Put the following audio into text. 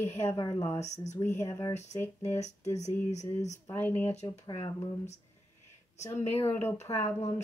We have our losses. We have our sickness, diseases, financial problems, some marital problems.